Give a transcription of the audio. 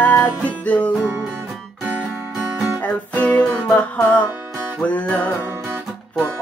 Like you do, and fill my heart with love. For